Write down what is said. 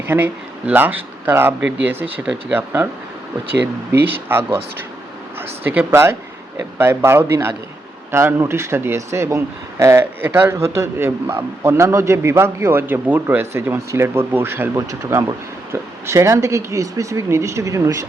এখানে লাস্ট তারা আপডেট দিয়েছে, সেটা হচ্ছে কি আপনার হচ্ছে 20 আগস্ট, আজ থেকে প্রায় প্রায় 12 দিন আগে তারা নোটিশটা দিয়েছে। এবং এটার হয়তো অন্যান্য যে বিভাগীয় যে বোর্ড রয়েছে, যেমন Sylhet board, Barishal board, Chittagong board, তো সেখান থেকে কিছু স্পেসিফিক নির্দিষ্ট কিছু নোটিশ।